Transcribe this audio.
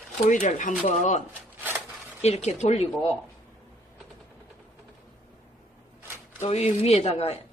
호일을 한번 이렇게 돌리고 또 이 위에다가.